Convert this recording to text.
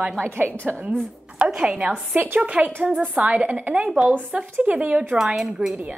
My cake tins. Okay, now set your cake tins aside and in a bowl sift together your dry ingredients.